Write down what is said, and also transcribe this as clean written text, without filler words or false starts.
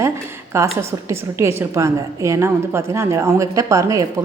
காசை சுருட்டி சுருட்டி வச்சுருப்பாங்க. ஏன்னா வந்து பார்த்திங்கன்னா அந்த அவங்கக்கிட்ட பாருங்கள், எப்போவுமே.